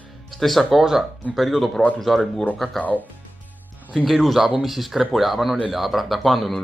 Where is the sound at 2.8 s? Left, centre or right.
Left.